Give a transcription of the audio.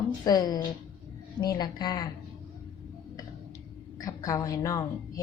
มเสิร์ฟนี่ล่ะค่ะ กับข้าวให้น้อง